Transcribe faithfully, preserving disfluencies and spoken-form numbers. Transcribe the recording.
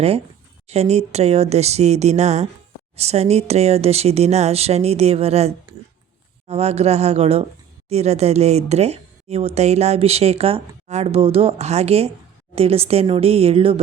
ಶನಿ ತ್ರಯೋದಶಿ ದಿನ ಶನಿ ತ್ರಯೋದಶಿ ದಿನ ಶನಿದೇವರ ನವಗ್ರಹಗಳು ಹತ್ತಿರದಲ್ಲೇ ಇದ್ದರೆ ನೀವು ತೈಲಾಭಿಷೇಕ ಮಾಡ್ಬೋದು. ಹಾಗೆ ತಿಳಿಸ್ದೆ ನೋಡಿ, ಎಳ್ಳು.